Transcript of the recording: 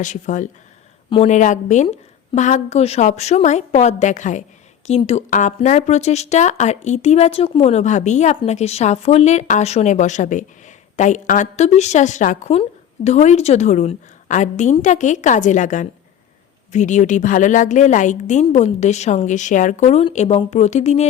রাশিফল। মনে রাখবেন, ভাগ্য সবসময় পথ দেখায়, কিন্তু আপনার প্রচেষ্টা আর ইতিবাচক মনোভাবই আপনাকে সাফল্যের আসনে বসাবে। তাই আত্মবিশ্বাস রাখুন, ধৈর্য ধরুন আর দিনটাকে কাজে লাগান। ভিডিওটি ভালো লাগলে লাইক দিন, বন্ধুদের সঙ্গে শেয়ার করুন এবং প্রতিদিনের।